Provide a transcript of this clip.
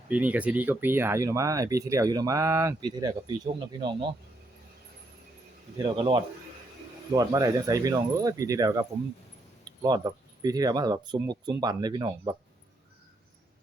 ปีนี้ก็สิดีกว่าปีหน้าอยู่นะมั้งปีที่แล้วอยู่นะมั้งปีที่แล้วก็ปีชงเนาะพี่น้องเนาะ ปีที่แล้วก็รอด รอดมาได้จังไสพี่น้องเอ้ยปีที่แล้วครับผม รอดแบบปีที่แล้วมาแบบสมบุกสมบันเลยพี่น้องแบบ